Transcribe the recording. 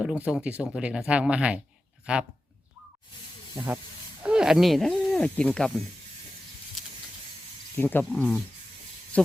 ลุงทรงที่ส่งตัวเลขแนวทางมาให้นะครับ นะครับเอออันนี้นะกินกับ